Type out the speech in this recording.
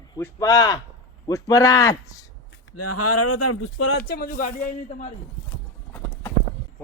પુષ્પા, પુષ્પરાજ. એટલે હા, રડો તાણ પુષ્પરાજ છે, મજુ ગાડી આવી નહીં તમારી.